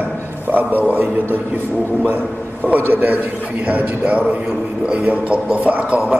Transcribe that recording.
فأبوا أن يضيفوهما فوجدا فيها جدارا يريد أن ينقض فأقامه.